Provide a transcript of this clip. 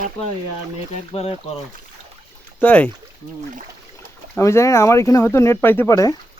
Net একবারে করো। তাই? আমি জানি না, আমার এখানে হয়তো নেট পাইতে পারে।